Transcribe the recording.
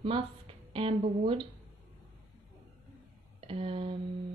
Musk, amberwood.